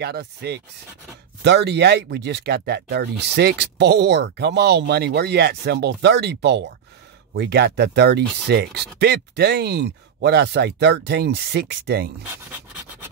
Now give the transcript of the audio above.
Got a 6. 38, we just got that 36. 4. Come on, money. Where you at, symbol? 34. We got the 36. 15. What'd I say? 13, 16.